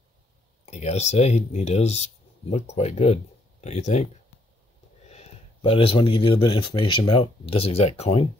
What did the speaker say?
I gotta say, he does look quite good, don't you think? But I just want to give you a little bit of information about this exact coin.